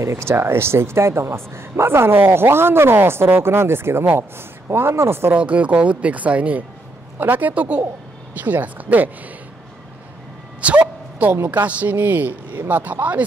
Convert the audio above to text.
レクチャーしていきたいと思います。まずフォアハンドのストロークなんですけども、フォアハンドのストロークこう打っていく際に、ラケットをこう引くじゃないですか。で、ちょっと昔に、たまに